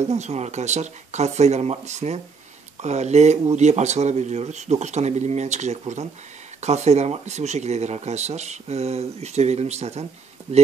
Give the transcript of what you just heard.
Sonra arkadaşlar katsayılar matrisini L, U diye parçalara bölüyoruz. 9 tane bilinmeyen çıkacak buradan. Katsayılar matrisi bu şekildedir arkadaşlar. Üste verilmiş zaten. L.